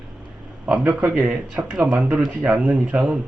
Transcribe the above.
완벽하게 차트가 만들어지지 않는 이상은.